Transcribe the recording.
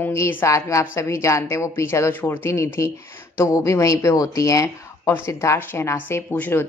होंगी साथ में, आप सभी जानते हैं वो पीछा तो छोड़ती नहीं थी, तो वो भी वहीं पे होती हैं। और सिद्धार्थ शहनाज से पूछ रहे होते।